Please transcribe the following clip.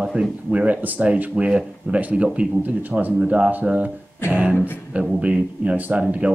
I think we're at the stage where we've actually got people digitising the data, and it will be, you know, starting to go